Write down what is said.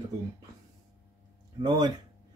Tuntuu. Noin.